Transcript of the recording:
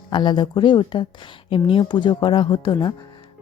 আলাদা করে ওটা এমনিও পুজো করা হতো না।